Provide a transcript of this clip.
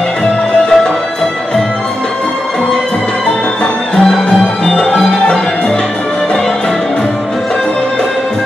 (no speech)